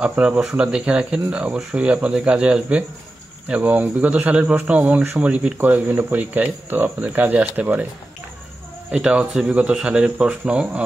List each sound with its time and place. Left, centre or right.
0.0 s speech: centre
8.9 s speech: centre